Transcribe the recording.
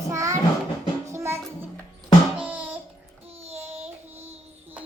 Shirt, Hima.